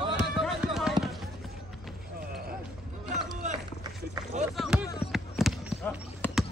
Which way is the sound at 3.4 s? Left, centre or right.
Right.